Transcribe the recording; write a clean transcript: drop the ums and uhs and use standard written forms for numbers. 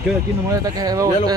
Yo aquí no me voy a que se va.